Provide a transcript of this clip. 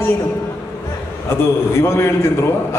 ಏನು? ಅದು ಇವಾಗಲೇ ಹೇಳ್ತೀನಿ ಧ್ರುವ.